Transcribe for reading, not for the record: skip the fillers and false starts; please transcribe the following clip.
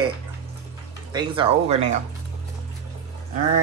Things are over now. All right.